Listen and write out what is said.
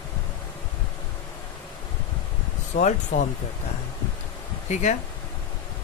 Salt form करता है, ठीक है।